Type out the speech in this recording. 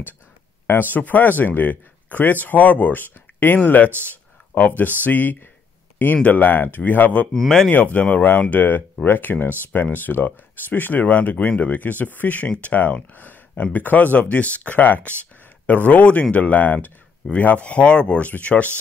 And surprisingly, creates harbors, inlets of the sea in the land. We have many of them around the Reykjanes Peninsula, especially around the Grindavik. It's a fishing town. And because of these cracks eroding the land, we have harbors which are